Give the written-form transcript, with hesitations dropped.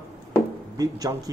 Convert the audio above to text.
Big chunky.